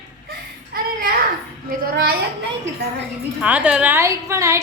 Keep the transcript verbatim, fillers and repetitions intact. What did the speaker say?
અરે ના, મેં તો રાય જ નહીં કે તારા બીજું. હા, તો રાઈ પણ.